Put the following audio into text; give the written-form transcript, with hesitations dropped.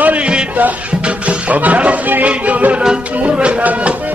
Y grita, donde a los niños le dan su regalo.